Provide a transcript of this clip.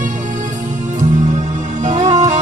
(no speech)